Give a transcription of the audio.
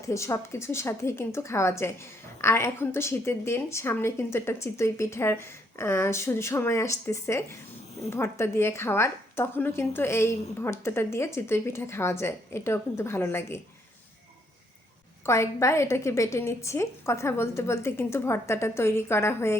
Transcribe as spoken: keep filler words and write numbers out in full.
সব কিছুর সাথেই কিন্তু খাওয়া যায়। আর এখন তো শীতের দিন, সামনে কিন্তু একটা চিতই পিঠার সময় আসতেছে ভর্তা দিয়ে খাওয়ার, তখনও কিন্তু এই ভর্তাটা দিয়ে চিতই পিঠা খাওয়া যায়, এটাও কিন্তু ভালো লাগে। কয়েকবার এটাকে বেটে নিচ্ছি। কথা বলতে বলতে কিন্তু ভর্তাটা তৈরি করা হয়ে।